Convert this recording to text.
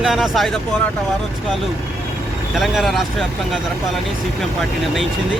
తెలంగాణ సాయుధ పోరాట వారోత్సవాలు తెలంగాణ రాష్ట్ర వ్యాప్తంగా జరపాలని సిపిఎం పార్టీ నిర్ణయించింది.